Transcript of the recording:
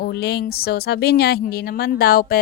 Uling. So sabi niya hindi naman daw.